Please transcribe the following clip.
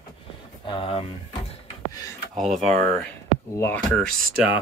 All of our locker stuff.